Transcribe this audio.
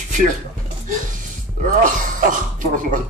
Spiel.